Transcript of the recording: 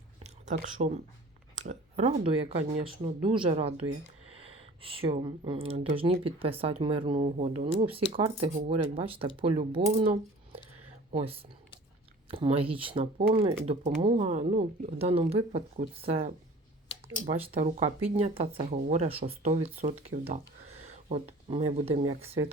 Так що радує, звісно, дуже радує, що повинні підписати мирну угоду. Ну, всі карти говорять, бачите, полюбовно. Ось магічна допомога. Ну, в даному випадку це, бачите, рука піднята, це говорить, що 100% да. От ми будемо як святкувати.